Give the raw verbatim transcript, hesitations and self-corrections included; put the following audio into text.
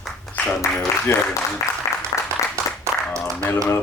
Sir, நீங்கள் வெற்றி அடையணும். ஆஹ் மேலும் மேலும்.